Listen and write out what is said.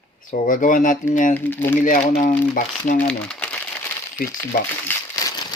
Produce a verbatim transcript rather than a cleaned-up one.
So gagawa natin yan. Bumili ako ng box ng ano, switch box.